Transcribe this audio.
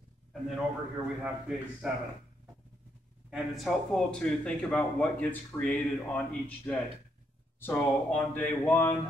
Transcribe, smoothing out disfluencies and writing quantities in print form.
And then over here we have day 7. And it's helpful to think about what gets created on each day. So on day 1,